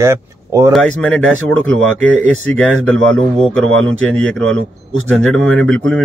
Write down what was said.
है। और गाइस मैंने डैशबोर्ड खुलवा के एसी गैस डलवा लूं, वो करवा लूं चेंज, ये करवा लूं, उस झंझट में मैंने बिल्कुल भी।